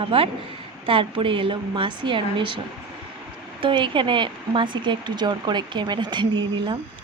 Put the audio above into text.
আবার তারপরে এলো মাসি আর মেসো। তো এখানে মাসিকে একটু জোর করে ক্যামেরাতে নিয়ে নিলাম।